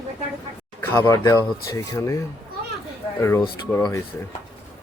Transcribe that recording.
খাবার দেওয়া হচ্ছে এখানে, রোস্ট করা হয়েছে।